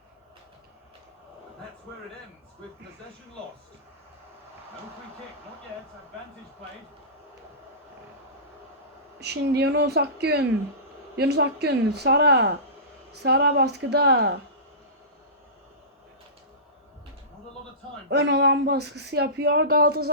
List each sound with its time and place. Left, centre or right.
9.2 s speech: right
18.1 s speech: right